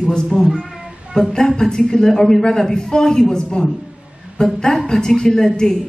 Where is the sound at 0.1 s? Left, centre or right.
Centre.